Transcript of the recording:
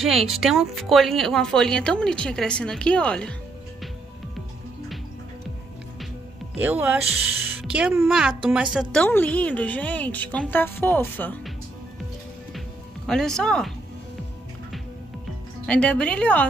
Gente, tem uma folhinha tão bonitinha crescendo aqui, olha. Eu acho que é mato, mas tá tão lindo, gente. Como tá fofa. Olha só. Ainda é brilhosa.